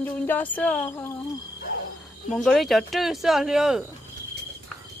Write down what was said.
Dùng cho sữa một cái đi cho trư sữa liêu.